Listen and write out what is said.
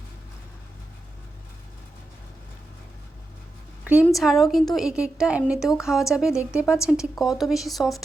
Cream ছাড়াও কিন্তু এই কেকটা এমনিতেও খাওয়া যাবে। দেখতে পাচ্ছেন ঠিক কত বেশি সফট।